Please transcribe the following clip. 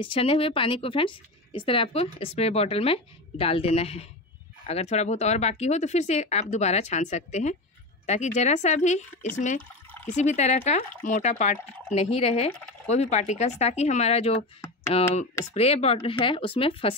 इस छने हुए पानी को फ्रेंड्स इस तरह आपको स्प्रे बॉटल में डाल देना है। अगर थोड़ा बहुत और बाकी हो तो फिर से आप दोबारा छान सकते हैं, ताकि ज़रा सा भी इसमें किसी भी तरह का मोटा पार्ट नहीं रहे, कोई भी पार्टिकल्स, ताकि हमारा जो स्प्रे बॉटल है उसमें फंस।